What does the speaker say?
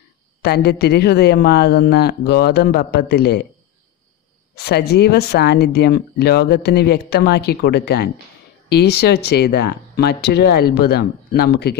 തന്റെ തിരുഹൃദയമാകുന്ന ഗോതമ്പപ്പത്തിലെ സജീവ സാന്നിധ്യം ലോകത്തിന് വ്യക്തമാക്കി കൊടുക്കാൻ ഈശോ ചെയ്ത മറ്റൊരു അത്ഭുതം നമുക്ക്.